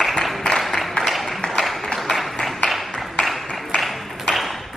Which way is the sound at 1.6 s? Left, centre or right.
Centre.